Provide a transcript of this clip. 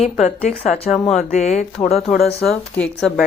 प्रत्येक साच्यामध्ये थोडं थोडंसं केकचं.